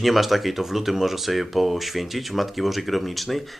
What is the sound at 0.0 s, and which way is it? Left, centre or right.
Speech, centre.